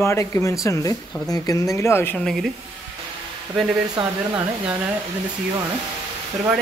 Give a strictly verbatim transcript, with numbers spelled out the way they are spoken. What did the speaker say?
ഒരുപാട് എക്യുപ്മെൻറ്റ്സ് ഉണ്ട്. അപ്പോൾ നിങ്ങൾക്ക് എന്തെങ്കിലും ആവശ്യമുണ്ടെങ്കിൽ, അപ്പോൾ എന്റെ പേര് സാബിർ എന്നാണ്, ഞാൻ ഇതിന്റെ സി ഒ ആണ്. ഒരുപാട്.